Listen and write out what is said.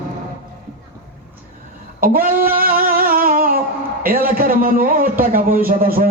ওগো আল্লাহ, এলাকার মানুষ টাকা পয়সা।